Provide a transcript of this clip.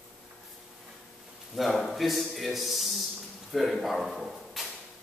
Now, this is very powerful.